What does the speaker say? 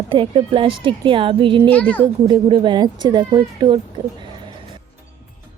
একটা প্লাস্টিক নিয়ে আবির নিয়ে এদিকে ঘুরে ঘুরে বেড়াচ্ছে। দেখো একটু ওর।